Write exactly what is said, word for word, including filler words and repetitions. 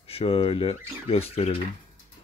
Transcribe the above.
Şöyle gösterelim.